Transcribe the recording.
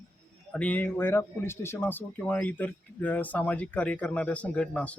आणि वैराग police station असो किंवा इतर सामाजिक कार्य करणाऱ्या संघटना असो.